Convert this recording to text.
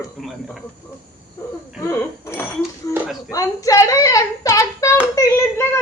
ಮನೆ ಅಷ್ಟೇ. ಒಂದ್ ಚಡೆ ಎಂತ ಆಗ್ತಾ ಉಂಟು ಇಲ್ಲಿಂದಲೇ.